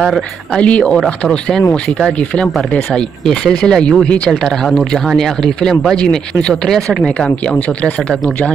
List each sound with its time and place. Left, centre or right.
0.0 s speech: centre